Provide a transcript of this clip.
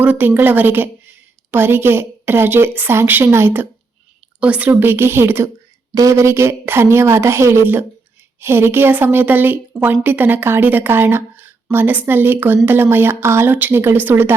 3 ತಿಂಗಳವರೆಗೆ ಪರಿಗೆ ರಜೆ ಸ್ಯಾಂಕ್ಷನ್ ಆಯಿತು. ಉಸಿರು ಬಿಗಿ ಹಿಡಿದು ದೇವರಿಗೆ ಧನ್ಯವಾದ ಹೇಳಿದ್ಲು. ಹೆರಿಗೆಯ ಸಮಯದಲ್ಲಿ ಒಂಟಿತನ ಕಾಡಿದ ಕಾರಣ ಮನಸ್ಸಿನಲ್ಲಿ ಗೊಂದಲಮಯ ಆಲೋಚನೆಗಳು ಸುಳಿದ.